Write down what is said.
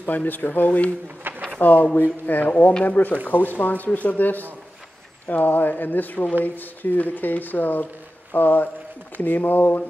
By Mr. Hoey. All members are co-sponsors of this, and this relates to the case of Kinemo